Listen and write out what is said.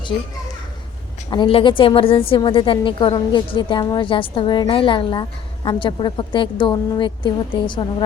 आणि लगेच एमर्जन्सीमध्ये त्यांनी करून घेतली, त्यामुळे जास्त वेळ नाही लागला. आमच्यापुढे फक्त एक दोन व्यक्ती होते सोनोग्राफी.